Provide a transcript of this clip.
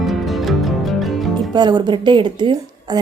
இப்போ அதில் ஒரு ப்ரெட்டை எடுத்து அதை